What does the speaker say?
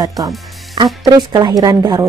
Aktris kelahiran Garut.